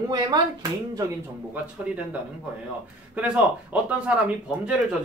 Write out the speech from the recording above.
경우에만 개인적인 정보가 처리된다는 거예요. 그래서 어떤 사람이 범죄를